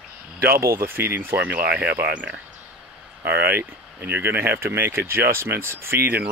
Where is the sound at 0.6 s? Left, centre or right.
Right.